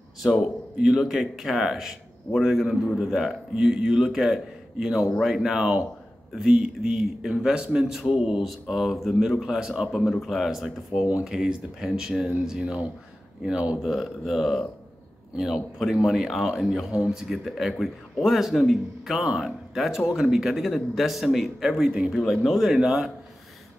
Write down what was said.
So you look at cash, what are they going to do to that? You look at, right now, the investment tools of the middle class and upper middle class, like the 401ks, the pensions, putting money out in your home to get the equity, all that's going to be gone. That's all going to be gone. They're going to decimate everything. People are like, no, they're not.